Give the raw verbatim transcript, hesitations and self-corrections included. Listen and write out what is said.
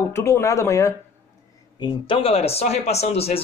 Tudo ou nada amanhã. Então, galera, só repassando os resultados.